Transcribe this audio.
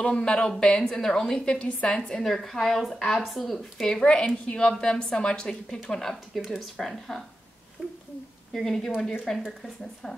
Little metal bins, and they're only 50 cents, and they're Kyle's absolute favorite, and he loved them so much that he picked one up to give to his friend, huh? You're gonna give one to your friend for Christmas, huh?